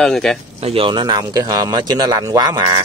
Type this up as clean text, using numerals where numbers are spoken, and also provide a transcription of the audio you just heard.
Rồi kìa. Nó vô nó nòng cái hòm á chứ nó lanh quá mà.